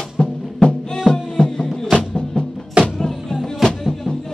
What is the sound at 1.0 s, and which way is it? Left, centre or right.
Music, centre.